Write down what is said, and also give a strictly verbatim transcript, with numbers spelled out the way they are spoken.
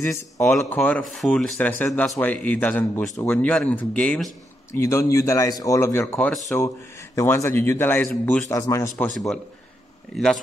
This is all core full stressed, that's why it doesn't boost. When you are into games, you don't utilize all of your cores, so the ones that you utilize boost as much as possible. That's